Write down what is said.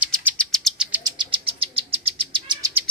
(no speech)